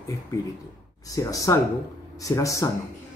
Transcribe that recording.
espíritu. Serás salvo, serás sano.